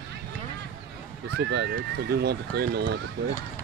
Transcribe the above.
It's so bad, right? So they want to play, no one want to play.